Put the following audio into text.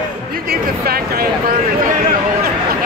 You gave the fat guy a burger.